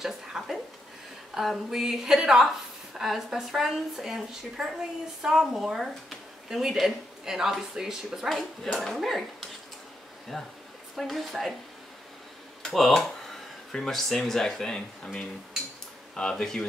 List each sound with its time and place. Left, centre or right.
0.0 s a woman's voice: centre
8.3 s a woman's voice: centre
12.6 s speech: centre
16.2 s speech: centre